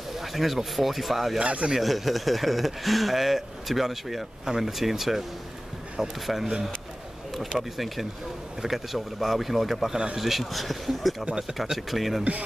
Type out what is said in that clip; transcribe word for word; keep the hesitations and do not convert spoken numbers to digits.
I think it was about forty-five yards in the end. uh, to be honest with you, I'm in the team to help defend, and I was probably thinking, if I get this over the bar, we can all get back in our position. I managed to catch it clean and.